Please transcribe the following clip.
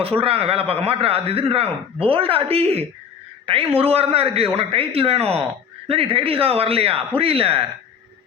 சொல்கிறாங்க, வேலை பார்க்க மாட்டேற, அது இதுன்றாங்க. போல்டா அடி. டைம் ஒரு வாரம் தான் இருக்குது. உனக்கு டைட்டில் வேணும். இல்லை நீ டைட்டிலுக்காக வரலையா? புரியல.